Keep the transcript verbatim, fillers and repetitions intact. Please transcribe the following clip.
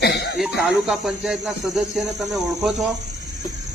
એ તાલુકા પંચાયતના સદસ્યને તમે ઓળખો છો?